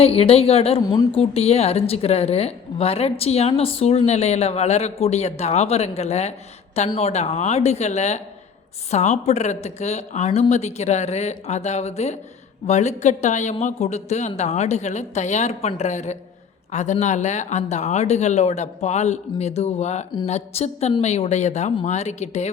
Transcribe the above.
இடைக்காடர் முன்கூட்டியே அறிஞ்சுக்கிறாரு. வறட்சியான சூழ்நிலையில் வளரக்கூடிய தாவரங்களை தன்னோட ஆடுகளை சாப்பிட்றதுக்கு அனுமதிக்கிறாரு. அதாவது வலுக்கட்டாயமாக கொடுத்து அந்த ஆடுகளை தயார் பண்ணுறாரு. அதனால் அந்த ஆடுகளோட பால் மெதுவாக நச்சுத்தன்மையுடையதாக மாறிக்கிட்டே.